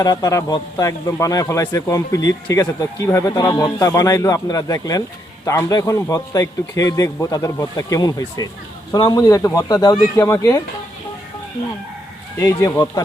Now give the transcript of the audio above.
তারা ভর্তা একদম বানায় ফেলাইছে কমপ্লিট, ঠিক আছে। তো কিভাবে তারা ভর্তা বানাইলো আপনারা দেখলেন। তো আমরা এখন ভর্তা একটু খেয়ে দেখবো তাদের ভর্তা কেমন হয়েছে। সোনামণি, একটু ভর্তা দাও দেখি আমাকে। এই যে ভর্তা।